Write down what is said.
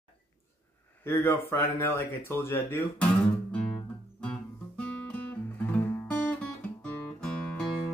Here we go, Friday night, like I told you I'd do.